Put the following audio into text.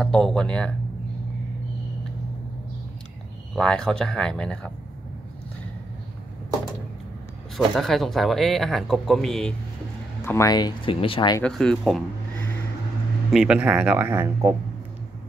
โตกว่านี้ ลายเขาจะหายไหมนะครับ ส่วนถ้าใครสงสัยว่าเอ๊ะอาหารกบก็มี ทำไมถึงไม่ใช้ก็คือผม มีปัญหากับอาหารกบ